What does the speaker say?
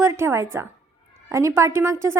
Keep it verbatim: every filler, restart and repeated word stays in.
वर ठेवायचा आणि पाठीमागच्या.